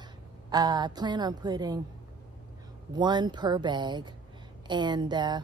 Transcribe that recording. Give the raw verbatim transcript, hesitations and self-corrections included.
Uh, I plan on putting one per bag, and uh,